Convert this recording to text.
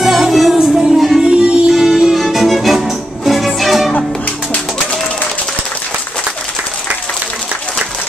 Me gustan a mí.